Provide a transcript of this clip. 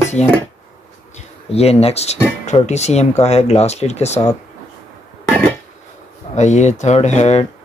cm। ये next 30 cm का है ग्लास लिड के साथ। ये थर्ड है।